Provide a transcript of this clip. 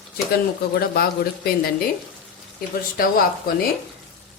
Chicken ముక్క కూడా బాగా ఉడికిపోయిందండి. ఇప్పుడు స్టవ్ ఆపుకొని.